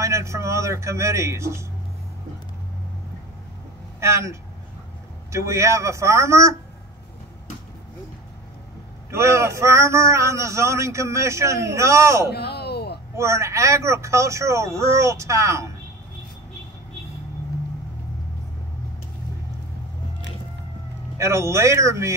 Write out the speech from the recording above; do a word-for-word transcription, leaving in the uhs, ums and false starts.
From other committees. And do we have a farmer? Do we have a farmer on the zoning commission? No. No. We're an agricultural rural town. At a later meeting,